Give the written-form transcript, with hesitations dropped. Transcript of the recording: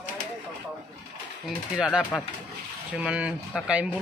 Ini tidak dapat, cuman takai.